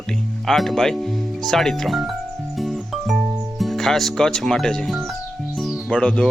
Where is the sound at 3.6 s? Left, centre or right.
Centre.